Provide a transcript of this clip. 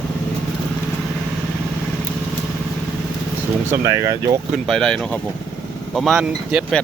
สูงส่ำใดก็ยกขึ้นไปได้เนาะครับผม ประมาณ 7-8